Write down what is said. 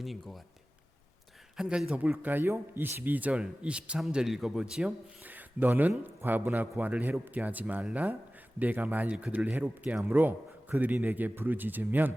것 같아요. 한 가지 더 볼까요? 22절, 23절 읽어보지요. 너는 과부나 고아를 해롭게 하지 말라. 내가 만일 그들을 해롭게 함으로 그들이 내게 부르짖으면.